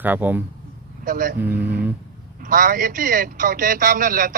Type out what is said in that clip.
ครับผม นั่นแหละ อืม FC เข้าใจตามนั่นแหละ